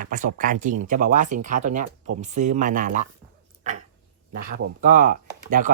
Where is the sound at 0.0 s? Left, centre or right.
Right.